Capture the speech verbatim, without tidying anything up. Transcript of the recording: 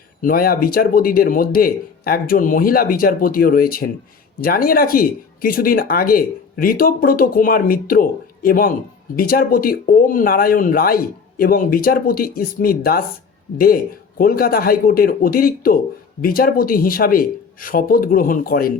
নয়া বিচারপতিদের মধ্যে একজন মহিলা বিচারপতিও রয়েছেন। জানিয়ে রাখি, কিছুদিন আগে ঋতব্রত কুমার মিত্র এবং বিচারপতি ওম নারায়ণ রায় এবং বিচারপতি স্মিত দাস দে কলকাতা হাইকোর্টের অতিরিক্ত বিচারপতি হিসাবে শপথ গ্রহণ করেন।